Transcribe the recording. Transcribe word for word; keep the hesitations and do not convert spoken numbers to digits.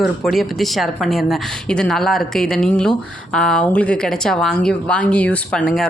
ஒரு பொடியை பற்றி ஷேர் பண்ணியிருந்தேன். இது நல்லாயிருக்கு, இதை நீங்களும் உங்களுக்கு கிடைச்சா வாங்கி வாங்கி யூஸ் பண்ணுங்கள்.